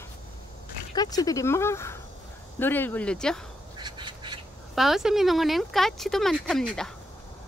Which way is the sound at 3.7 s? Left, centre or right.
Centre.